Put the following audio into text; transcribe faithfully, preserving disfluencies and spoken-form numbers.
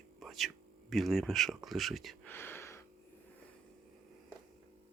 Бачу, білий мишак лежить.